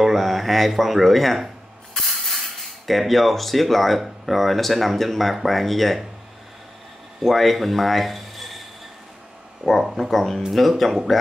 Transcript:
Là 2,5 phân ha. Kẹp vô siết lại rồi nó sẽ nằm trên mặt bàn như vậy. Quay mình mài. Wow, nó còn nước trong cục đá.